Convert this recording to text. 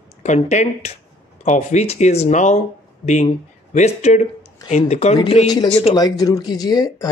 Content of which is now being wasted in the country. Video अच्छी लगे तो like जरूर कीजिए।